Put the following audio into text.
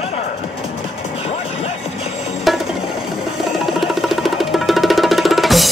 Right, left.